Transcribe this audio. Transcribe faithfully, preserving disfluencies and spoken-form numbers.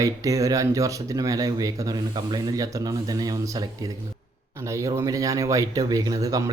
White ഒരു അഞ്ച് വർഷത്തിന് മേലെ ഉപയോഗിക്കാൻ തുടങ്ങി. കംപ്ലൈൻറ്റ് ഇല്ലാത്തതുകൊണ്ടാണ് തന്നെ ഞാൻ ഒന്ന് സെലക്ട് ചെയ്തിരിക്കുന്നത്. അല്ല, ഈ റൂമിൽ ഞാൻ വൈറ്റ് ഉപയോഗിക്കുന്നത്. കംപ്ലൈൻറ്റ്.